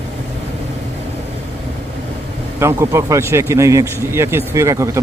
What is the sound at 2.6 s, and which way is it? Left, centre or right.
Speech, centre.